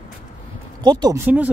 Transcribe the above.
꽃도 없으면서.